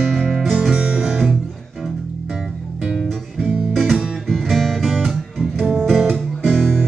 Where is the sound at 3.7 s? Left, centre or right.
Centre.